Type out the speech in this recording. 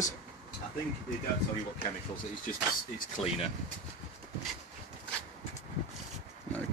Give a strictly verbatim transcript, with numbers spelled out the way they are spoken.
I think they don't tell you what chemicals, it's just, it's cleaner.